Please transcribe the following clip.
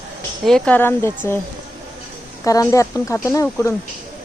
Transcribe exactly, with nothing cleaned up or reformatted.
हे करांद्याचं आहे. करांदे आपण खातो ना उकडून.